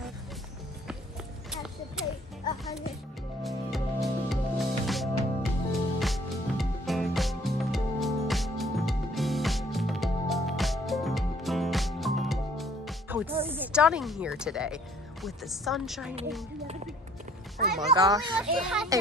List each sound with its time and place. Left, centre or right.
1.5 s clip-clop: centre
3.4 s music: centre
13.5 s a woman's voice: centre
15.2 s chopping: centre
17.6 s music: right
17.9 s a child's voice: centre
18.7 s chopping: centre